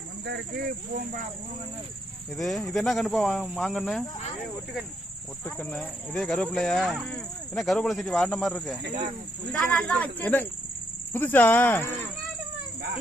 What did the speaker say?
இது என்ன கண்ணுப்பா? மாங்கன்று, ஒட்டுக்கண்ணு. இதே கருவேப்பிலையா? என்ன கருவேப்பிலை செடி வாடின மாதிரி இருக்கு. என்ன புதுசா?